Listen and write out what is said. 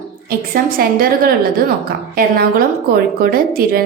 Exam സെൻറ്ററുകളുള്ളത് നോക്കാം. എറണാകുളം, കോഴിക്കോട്,